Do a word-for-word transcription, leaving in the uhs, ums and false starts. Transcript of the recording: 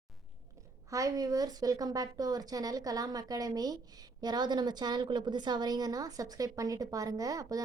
Hi viewers, welcome back to our channel Kalam Academy. யாராவது நம்ம சேனலுக்குள்ளே புதுசாக வரீங்கன்னா சப்ஸ்கிரைப் பண்ணிவிட்டு பாருங்கள். அப்போ தான்.